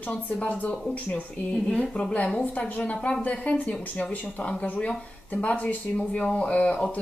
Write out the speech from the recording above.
Dotyczący bardzo uczniów i ich problemów, także naprawdę chętnie uczniowie się w to angażują, tym bardziej jeśli mówią o tym,